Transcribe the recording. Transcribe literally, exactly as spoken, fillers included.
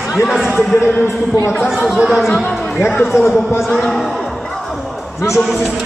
Nemá síce kde veľmi ustupovať, sám som zvedavý, jak to celé dopadne. Mišo musí.